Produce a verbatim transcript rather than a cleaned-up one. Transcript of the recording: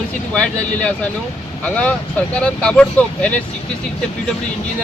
परिस्थिती वायट जाल्लेली आसा न्हू. हांगा सरकारान ताबडतोब N H sixty सिक्सचे P W engineer.